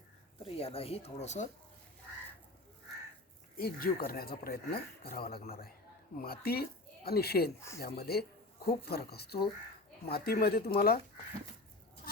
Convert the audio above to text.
तर यालाही थोडंसं एकजीव करण्याचा प्रयत्न करावा लागणार आहे. माती आणि शेण यामध्ये खूप फरक असतो. मातीमध्ये तुम्हाला.